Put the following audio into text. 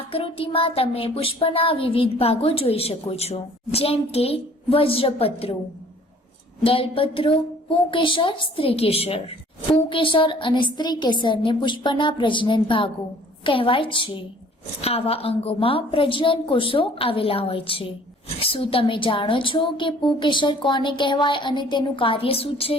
આકૃતિમાં તમે પુષ્પના વિવિધ ભાગો જોઈ શકો છો, જેમ કે વજ્રપત્રો, દલપત્રો, પુંકેસર, સ્ત્રીકેસર. પુંકેસર અને સ્ત્રીકેસરને પુષ્પના પ્રજનન ભાગો કહેવાય છે. આવા અંગોમાં પ્રજનન કોષો આવેલા હોય છે. શું તમે જાણો છો કે પુંકેસર કોને કહેવાય અને તેનું કાર્ય શું છે?